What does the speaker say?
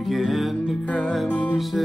Began to cry when you said.